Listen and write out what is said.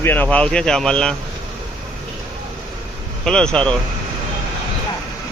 રૂપિયાના ભાવ થયા છે આ માલના. કલર સારો.